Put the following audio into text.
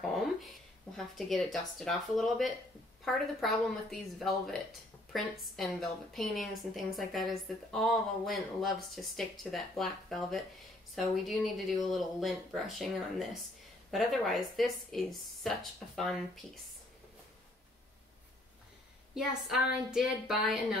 Home. We'll have to get it dusted off a little bit. Part of the problem with these velvet prints and velvet paintings and things like that is that all the lint loves to stick to that black velvet. So we do need to do a little lint brushing on this. But otherwise, this is such a fun piece. Yes, I did buy another.